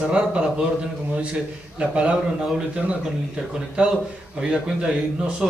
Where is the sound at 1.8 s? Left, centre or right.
Centre.